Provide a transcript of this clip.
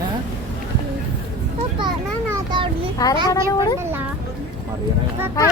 ആരെ കാണാനാ പോണ്?